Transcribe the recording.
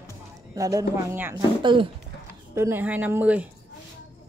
Là đơn hoàng nhạn tháng 4. Đơn này 250.